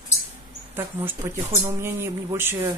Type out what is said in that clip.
Так, может, потихоньку. Но у меня не больше.